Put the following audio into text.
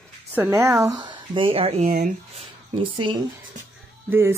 So now they are in, you see, this.